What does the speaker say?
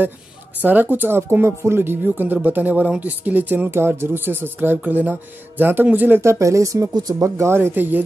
सारा कुछ आपको मैं फुल रिव्यू के अंदर बताने वाला हूं, तो इसके लिए चैनल को यार जरूर से सब्सक्राइब कर लेना। जहां तक मुझे लगता है पहले इसमें कुछ बग आ रहे थे, ये।